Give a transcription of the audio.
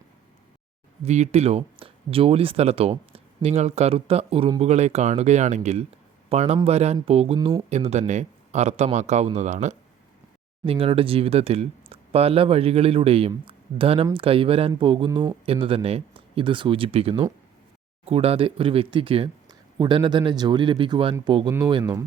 വീട്ടിലോ ജോലി സ്ഥലത്തോ നിങ്ങൾ കറുത്ത ഉറുമ്പുകളെ കാണുകയാണെങ്കിൽ പണം വരാൻ പോകുന്നു എന്ന് തന്നെ അർത്ഥമാക്കാവുന്നതാണ്. നിങ്ങളുടെ ജീവിതത്തിൽ പല വഴികളിലൂടെയും ധനം കൈവരാൻ പോകുന്നു എന്ന് തന്നെ ഇത് സൂചിപ്പിക്കുന്നു. കൂടാതെ ഒരു വ്യക്തിക്ക് ഉടനെ തന്നെ ജോലി ലഭിക്കുവാൻ പോകുന്നു എന്നും.